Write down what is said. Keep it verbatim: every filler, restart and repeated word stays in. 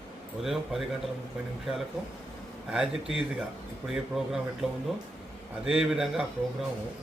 ఉదయం పది గంటల ముప్పై నిమిషాలకు యాజ్ it ఈజ్గా ఇప్పుడు ఏ ప్రోగ్రాం ఎట్లా ఉందో అదే విధంగా ఆ ప్రోగ్రాము.